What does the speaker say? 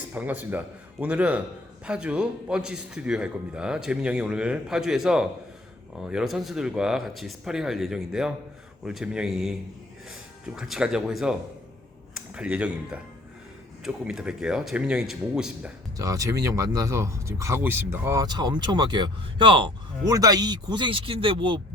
반갑습니다. 오늘은 파주 펀치 스튜디오에 갈 겁니다. 재민 형이 오늘 파주에서 여러 선수들과 같이 스파링 할 예정인데요. 오늘 재민 형이 좀 같이 가자고 해서 갈 예정입니다. 조금 이따 뵐게요. 재민 형이 지금 오고 있습니다. 자, 재민 형 만나서 지금 가고 있습니다. 아, 차 엄청 막혀요. 형, 오늘 나 이 고생 시킨데 뭐.